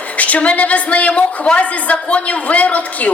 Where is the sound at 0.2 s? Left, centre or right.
Left.